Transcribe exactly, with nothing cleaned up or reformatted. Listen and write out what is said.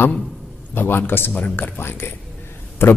हम भगवान का स्मरण कर पाएंगे।